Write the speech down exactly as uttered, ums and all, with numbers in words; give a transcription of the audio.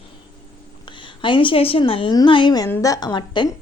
അതിനുശേഷം നന്നായി വെന്ത മട്ടൻ.